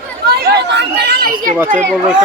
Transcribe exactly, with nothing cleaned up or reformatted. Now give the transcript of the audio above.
আজকে বাছাই পর্বের।